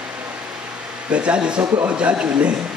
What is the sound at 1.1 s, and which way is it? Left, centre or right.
Speech, right.